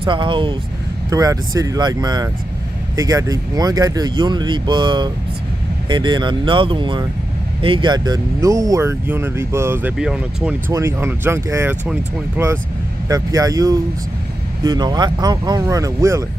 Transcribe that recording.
Tahoes throughout the city like mine. He got the one got the Unity bulbs, and then another one, he got the newer Unity bulbs that be on the 2020, on the junk ass 2020 plus FPIUs. You know, I'm running Wheeler.